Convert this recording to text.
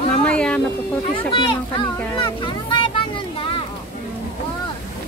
Mamaya, magpo-coffee shop naman kami, guys. 다른 거 해봤는데.